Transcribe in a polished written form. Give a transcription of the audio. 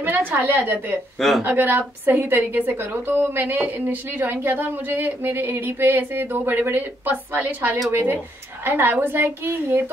में ना छाले आ जाते हैं अगर आप सही तरीके से करो। तो मैंने इनिशियली ज्वाइन किया था और मुझे मेरे एड़ी पे ऐसे दो बड़े बड़े पस वाले छाले हो गए थे and I was like कि ये तो।